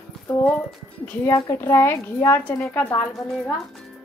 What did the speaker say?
तो घिया कट रहा है, घिया और चने का दाल बनेगा।